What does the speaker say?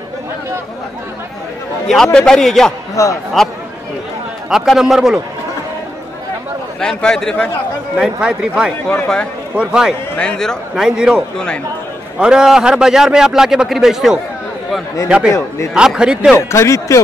ये आप व्यापारी है क्या? हाँ। आपका नंबर बोलो। 9535। 9535। 45। 45। 90। 90। 29। और हर बाजार में आप लाके बकरी बेचते हो? कौन? यहाँ पे आप खरीदते हो? खरीदते हो।